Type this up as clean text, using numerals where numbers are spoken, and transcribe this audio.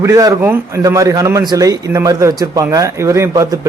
இப்படிதான் இருக்கும். இந்த மாதிரி ஹனுமன் சிலை இந்த மாதிரி தான் வச்சிருப்பாங்க. இவரையும் பார்த்து.